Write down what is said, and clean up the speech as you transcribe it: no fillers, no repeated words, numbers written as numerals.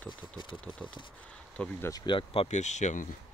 To widać jak papier ścierny.